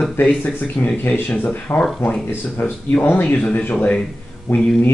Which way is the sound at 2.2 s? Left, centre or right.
Left.